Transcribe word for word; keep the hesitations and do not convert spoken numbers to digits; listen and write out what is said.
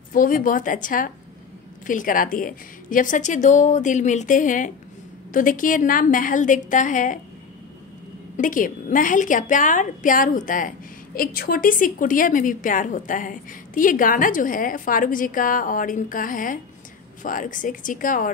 वो भी बहुत अच्छा फील कराती है। जब सच्चे दो दिल मिलते हैं तो देखिए ना महल देखता है, देखिए महल क्या, प्यार प्यार होता है, एक छोटी सी कुटिया में भी प्यार होता है। तो ये गाना जो है फारूक जी का और इनका है, फारूक शेख जी का और।